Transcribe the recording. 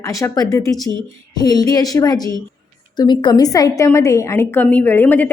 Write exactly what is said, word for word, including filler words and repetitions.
अशा पद्धतीची हेल्दी अशी भाजी तुम्ही कमी साहित्यामध्ये आणि कमी वेळेमध्ये.